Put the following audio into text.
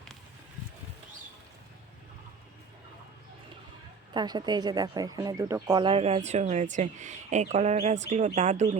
তার সাথে এই যে দেখো এখানে দুটো কলার গাছও হয়েছে। এই কলার গাছগুলো দাদু।